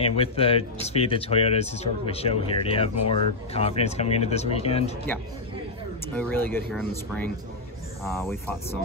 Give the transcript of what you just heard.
And with the speed that Toyota's historically show here, do you have more confidence coming into this weekend? Yeah, we're really good here in the spring. We fought some.